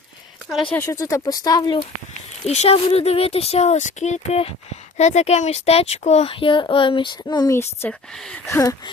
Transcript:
Зараз я ще тут поставлю. І ще буду дивитися, оскільки це таке містечко, ну, місце.